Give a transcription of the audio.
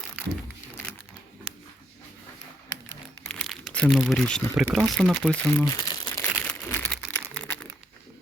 Це новорічна прикраса написано.